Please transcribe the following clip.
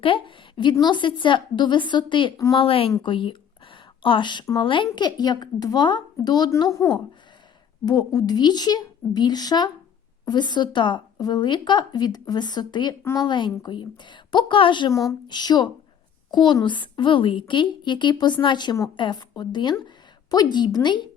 Відноситься до висоти маленької h маленьке як 2 до 1, бо удвічі більша висота велика від висоти маленької. Покажемо, що конус великий, який позначимо F1, подібний.